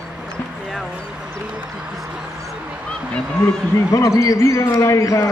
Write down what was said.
Ja hoor, met drie. En moeilijk te zien vanaf hier wie er aan de leiding gaat.